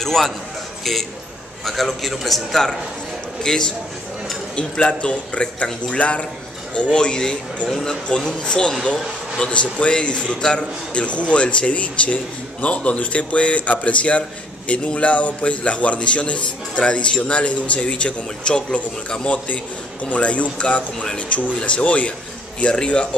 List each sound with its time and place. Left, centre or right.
0.0 s speech: centre
1.6 s a man's voice: centre; by 23.0 s left